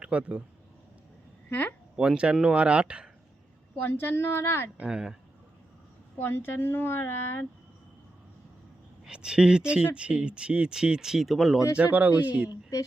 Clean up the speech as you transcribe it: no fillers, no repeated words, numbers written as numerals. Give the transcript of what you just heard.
কত? হ্যাঁ? 55 আর 8। 55 আর 8? হ্যাঁ। 55 আর 8। ছি ছি ছি ছি ছি ছি, তোমার লজ্জা করা উচিত।